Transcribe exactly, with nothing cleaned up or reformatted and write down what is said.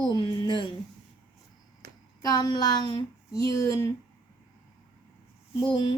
ลุ่มหนึ่ง กำลังยืน มุง